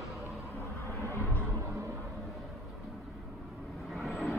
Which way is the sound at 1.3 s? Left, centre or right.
Right.